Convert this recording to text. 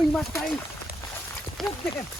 মাছ guys, দেখেন।